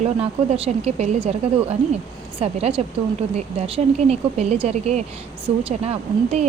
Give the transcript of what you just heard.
నాకు దర్శన్కి పెళ్లి జరగదు అని సబీరా చెప్తూ ఉంటుంది. దర్శన్కి నీకు పెళ్లి జరిగే సూచన ఉంది.